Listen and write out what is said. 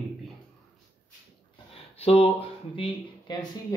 So we can see